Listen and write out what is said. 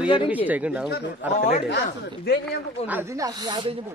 Mistake ഉണ്ട്, നമുക്ക് അടുത്ത.